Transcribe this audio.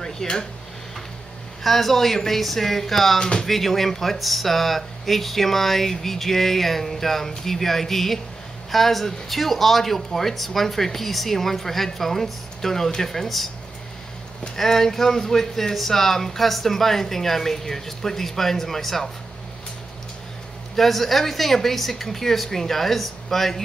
Right here. Has all your basic video inputs, HDMI, VGA, and DVI-D. Has two audio ports, one for PC and one for headphones. Don't know the difference. And comes with this custom button thing I made here. Just put these buttons in myself. Does everything a basic computer screen does, but